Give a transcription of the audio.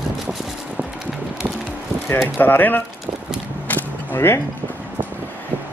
Y ahí está la arena. Muy bien.